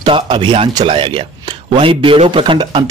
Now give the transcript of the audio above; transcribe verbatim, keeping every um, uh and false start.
अभियान चलाया गया। वहीं बेड़ो प्रखंड।